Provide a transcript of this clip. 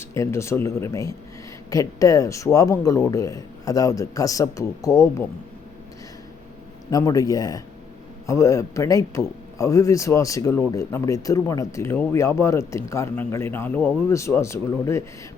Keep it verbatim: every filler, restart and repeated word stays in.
என்று சொல்லுகிறோமே, கெட்ட சுவாபங்களோடு, அதாவது கசப்பு, கோபம், நம்முடைய அவ பிணைப்பு அவிவிசுவாசிகளோடு, நம்முடைய திருமணத்திலோ வியாபாரத்தின் காரணங்களினாலோ அவிவிசுவாசிகளோடு.